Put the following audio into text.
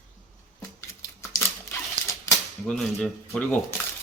이거는 이제 버리고.